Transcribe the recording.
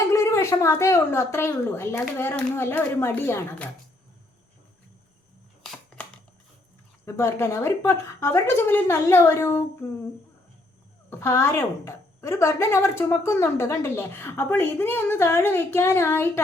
ഒരു വിഷമം, അതേ ഉള്ളൂ, അത്രയേ ഉള്ളൂ. അല്ലാതെ വേറെ ഒന്നുമല്ല, ഒരു മടിയാണത്. ബർഡൻ. അവരിപ്പോൾ അവരുടെ ചുമലിൽ നല്ല ഒരു ഭാരമുണ്ട്, ഒരു ബർഡൻ അവർ ചുമക്കുന്നുണ്ട്, കണ്ടില്ലേ? അപ്പോൾ ഇതിനെ ഒന്ന് താഴെ വെക്കാനായിട്ട്.